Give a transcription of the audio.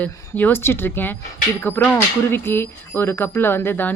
யோசிச்சுட்ருக்கேன். இதுக்கப்புறம் குருவிக்கு ஒரு கப்பில் வந்து தானியம்.